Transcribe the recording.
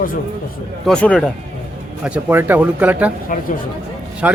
তসর এটা। আচ্ছা, পরেরটা হলুদ কালারটা? 650।